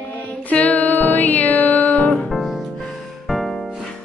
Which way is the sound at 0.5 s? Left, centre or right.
Left.